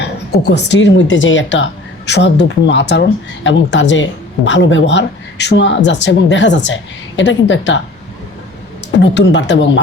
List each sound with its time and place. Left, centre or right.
0.0 s speech: left
9.0 s speech: left